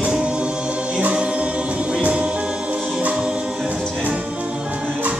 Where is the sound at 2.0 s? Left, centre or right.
Right.